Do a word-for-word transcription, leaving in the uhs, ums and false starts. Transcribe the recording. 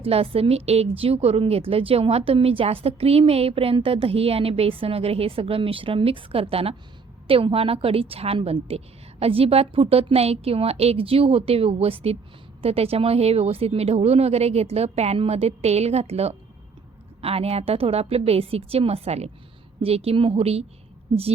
असं मी एकजीव करून घेतलं. जेव्हा तुम्ही जास्त क्रीम येईपर्यंत दही आणि बेसन वगैरे हे सगळं मिश्रण मिक्स करताना तेव्हा ना कढी छान बनते, अजिबात फुटत नाही किंवा एकजीव होते व्यवस्थित. तर त्याच्यामुळे हे व्यवस्थित मी ढवळून वगैरे घेतलं. पॅनमध्ये तेल घातलं आणि आता थोडं आपले बेसिकचे मसाले, जे की मोहरी, जी.